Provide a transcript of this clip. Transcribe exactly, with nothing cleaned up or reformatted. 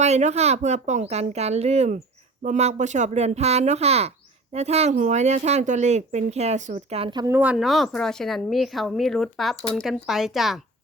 ไว้เนาะค่ะ เพื่อป้องกันการลืมบ่มักบ่ชอบเลื่อนผ่านเนาะค่ะแนวทางหวยแนวทางตัวเลขเป็นแค่สูตรการคำนวณเนาะเพราะฉะนั้นมีเขามีหลุดปะปนกันไปจ้ะ